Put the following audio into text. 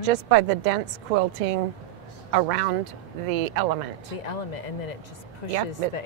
Just by the dense quilting around the element. The element, and then it just pushes the